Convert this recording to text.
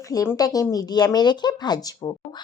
ফ্লেমটাকে মিডিয়ামে রেখে ভাজবো।